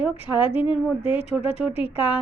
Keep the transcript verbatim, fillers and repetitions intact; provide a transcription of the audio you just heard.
হোক, সারাদিনের মধ্যে ছোটাছুটি কাজ।